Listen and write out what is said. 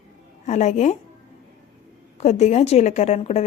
అలాగే కొద్దిగా జీలకర్రను కూడా.